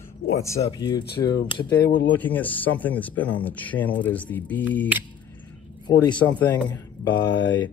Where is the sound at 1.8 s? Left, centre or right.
Left.